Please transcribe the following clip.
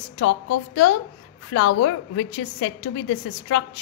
Stalk of the flower, which is said to be this structure.